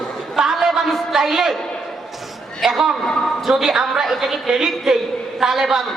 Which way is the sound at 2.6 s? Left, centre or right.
Centre.